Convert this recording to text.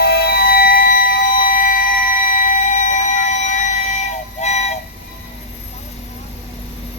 (no speech)